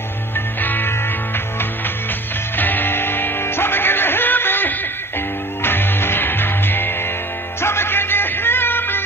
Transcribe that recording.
Tell me, can you hear me? Tell me, can you hear me?